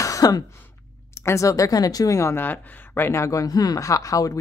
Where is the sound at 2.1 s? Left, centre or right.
Left.